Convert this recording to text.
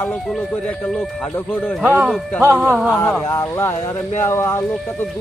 কালো কোলো করে একটা লোক হাডো খোডো, এই লোকটা। আরে আল্লাহ, আরে মেয়া, লোকটা তো।